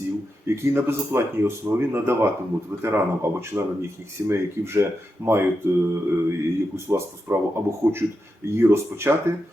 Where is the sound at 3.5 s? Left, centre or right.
Right.